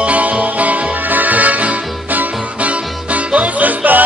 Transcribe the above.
Con su espada.